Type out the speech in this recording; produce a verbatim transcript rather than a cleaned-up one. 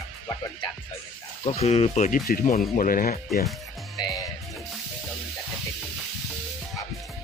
วัดวันจันทร์ซอยวันจันทร์ ก็คือเปิด ยี่สิบสี่ชั่วโมงหมดเลยนะฮะเฮีย แต่เหมือนตอนวันจันทร์จะเป็น ปั๊ม